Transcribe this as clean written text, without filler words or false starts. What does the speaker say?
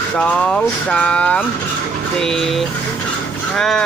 2 3 4 5